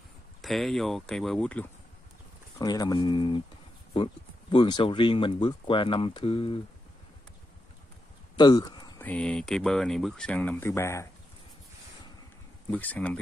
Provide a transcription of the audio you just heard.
Thế vô cây bơ bút luôn. Có nghĩa là mình vườn sầu riêng mình bước qua năm thứ tư thì cây bơ này bước sang năm thứ ba, bước sang năm thứ.